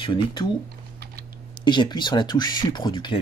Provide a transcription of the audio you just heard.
Tout et j'appuie sur la touche Suppr du clavier.